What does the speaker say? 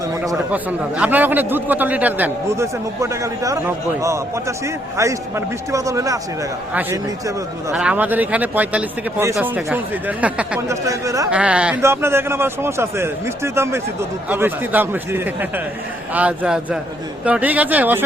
মোটামুটি পছন্দ হবে। আপনার ওখানে দুধ কত লিটার দেন? দুধ হচ্ছে 90 টাকা লিটার। 90। 85 হাইস্ট, মানে বৃষ্টি বাদল হলে 80 টাকা। এর 80 টাকা। নিচে দুধ আর আমাদের এখানে 45 থেকে 50 টাকা। শুনছি যে 50 টাকা করে। হ্যাঁ। কিন্তু আপনাদের এখানে আবার সমস্যা আছে, মিষ্টির দাম বেশি তো দুধ আর মিষ্টির দাম বেশি। আচ্ছা আচ্ছা, তো ঠিক আছে।